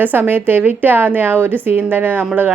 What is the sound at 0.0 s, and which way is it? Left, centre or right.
A woman's voice, right.